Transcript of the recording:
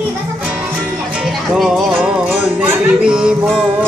Donde vivimos.